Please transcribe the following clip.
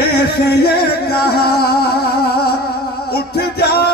से ये कहा उठ जा।